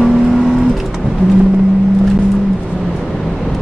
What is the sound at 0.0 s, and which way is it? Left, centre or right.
Vehicle, centre.